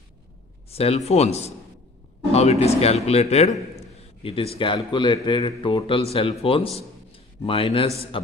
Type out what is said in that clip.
Cell phones, how it is calculated? It is calculated total cell phones minus.